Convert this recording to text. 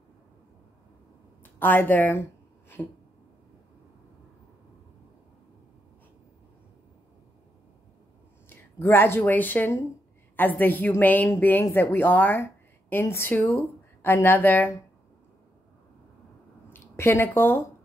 Either graduation as the humane beings that we are into another pinnacle.